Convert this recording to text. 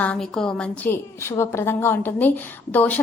మీకు మంచి శుభప్రదంగా ఉంటుంది. దోష.